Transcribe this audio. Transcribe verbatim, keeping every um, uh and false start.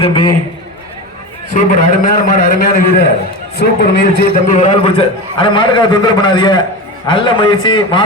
தம்பி. சூப்பர், அருமையான மாடு, அருமையான வீரர், சூப்பர் முயற்சி தம்பி. ஒரு ஆள் பிடிச்ச ஆனா மாடுக்காக தொந்தரவு பண்ணாதீங்க. நல்ல முயற்சி.